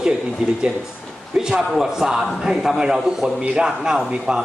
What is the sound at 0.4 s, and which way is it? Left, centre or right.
A man's voice, centre.